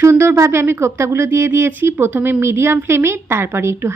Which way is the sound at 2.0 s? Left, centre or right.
Right.